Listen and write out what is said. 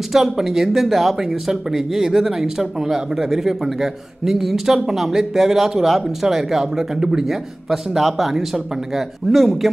Install பண்ணி எந்தெந்த ஆப்பை நீங்கள் இன்ஸ்டால் பண்ணிருக்கீங்க, எது எது நான் இன்ஸ்டால் பண்ணலை அப்படின்ற வெரிஃபை பண்ணுங்கள். நீங்கள் இன்ஸ்டால் பண்ணாமலே தேவையில்லாத ஒரு ஆப் இன்ஸ்டால் ஆயிருக்கா அப்படின்ற கண்டுபிடிங்க. ஃபஸ்ட் இந்த ஆப்பை அன்இன்ஸ்டால் பண்ணுங்கள். இன்னொரு முக்கியமான